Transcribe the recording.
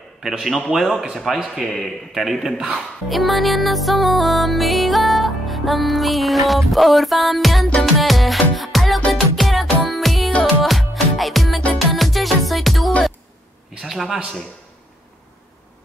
Pero si no puedo, que sepáis que lo he intentado. Y mañana somos amigos, amigos. Porfa, miénteme a lo que tú quieras conmigo. Ay, dime que esta noche yo soy tu. Esa es la base.